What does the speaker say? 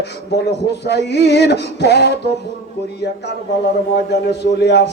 বলে হুসাইন পদ ভুল করিয়া কারবালার ময়দানে চলে।